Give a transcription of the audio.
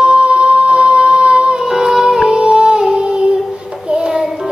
You can.